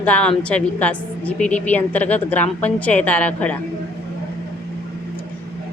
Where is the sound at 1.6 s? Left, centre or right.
Centre.